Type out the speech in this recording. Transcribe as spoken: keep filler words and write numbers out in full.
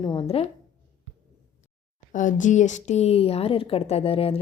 ಅಂದರೆ G S T ಯಾರ್ಯಾರು ಕಟ್ತಾ ಇದ್ದಾರೆ ಅಂದರೆ.